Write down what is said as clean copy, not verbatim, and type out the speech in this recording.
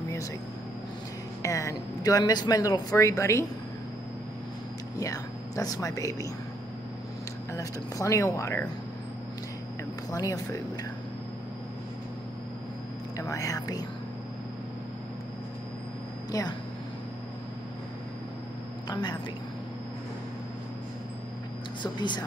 Music. And do I miss my little furry buddy? Yeah, that's my baby. I left him plenty of water and plenty of food. Am I happy? Yeah, I'm happy. So peace out.